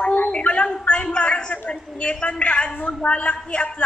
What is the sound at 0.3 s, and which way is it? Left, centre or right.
A woman's voice, left.